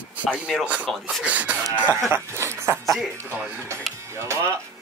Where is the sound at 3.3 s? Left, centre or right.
Right.